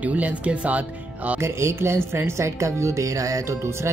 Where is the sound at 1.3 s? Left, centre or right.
Right.